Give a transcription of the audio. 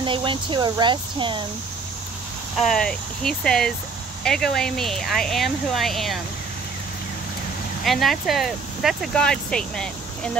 They went to arrest him, he says, "Ego eimi, I am who I am." And that's a God statement in the